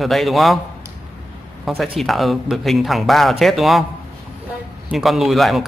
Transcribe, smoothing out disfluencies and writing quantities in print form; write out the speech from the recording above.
Ở đây đúng không? Con sẽ chỉ tạo được hình thẳng 3 là chết đúng không? Nhưng con lùi lại một.